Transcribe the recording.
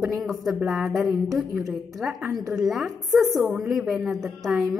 Opening of the bladder into urethra and relaxes only when at the time.